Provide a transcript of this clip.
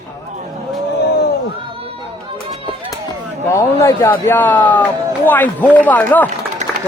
ကောင်းလိုက်တာဗျာပွိုင်ဖိုးပါနော်။